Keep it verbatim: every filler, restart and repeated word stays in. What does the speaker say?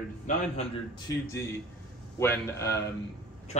nine hundred two D when um, trying.